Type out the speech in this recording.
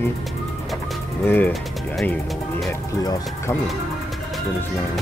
Yeah, I didn't even know they had the playoffs coming. Finish line.